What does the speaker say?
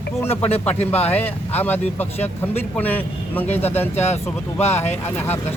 पूर्णपणे पाठिंबा आहे. आम आदमी पक्ष खंबीरपणे मंगेशदादांच्या सोबत उभा आहे आणि हा.